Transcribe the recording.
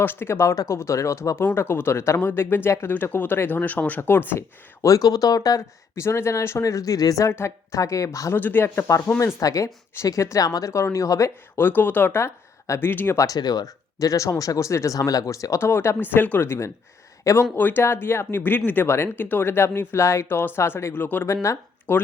10 থেকে 12টা কবুতরের অথবা 15টা কবুতরের, তার মধ্যে দেখবেন যে একটা দুইটা কবুতর এই ধরনের সমস্যা করছে। ওই কবুতরটার পিছনের জেনারেশনের যদি রেজাল্ট থাকে, ভালো যদি একটা পারফরমেন্স থাকে, সেক্ষেত্রে আমাদের করণীয় হবে ওই কবুতরটা ব্রিডিংয়ে পাঠিয়ে দেওয়ার, যেটা সমস্যা করছে, যেটা ঝামেলা করছে, অথবা ওইটা আপনি সেল করে দিবেন এবং ওইটা দিয়ে আপনি ব্রিড নিতে পারেন, কিন্তু ওইটা দিয়ে আপনি ফ্লাই, টস, ছাড় এগুলো করবেন না।